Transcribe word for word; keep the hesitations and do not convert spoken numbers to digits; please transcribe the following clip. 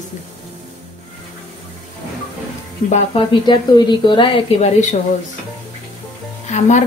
বাফা পিঠা তৈরি করা একেবারে সহজ। আমার।